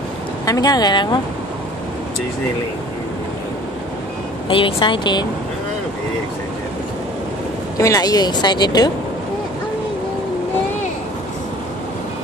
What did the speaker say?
हामी कहाँ गइरहेको? Disneyland. Are you excited? I'm very excited. तिमीलाई, are you excited too?